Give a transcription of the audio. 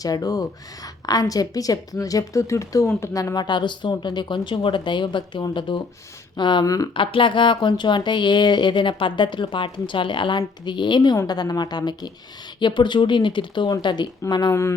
ఇచ్చాడు అని చెప్పి చెప్తూ తిడుతూ ఉంటుందన్నమాట, అరుస్తూ ఉంటుంది. కొంచెం కూడా దైవభక్తి ఉండదు. అట్లాగా కొంచెం అంటే ఏదైనా పద్ధతులు పాటించాలి అలాంటిది ఏమీ ఉండదన్నమాట ఆమెకి. ఎప్పుడు చూడు ఈయన్ని తిడుతూ ఉంటుంది. మనం.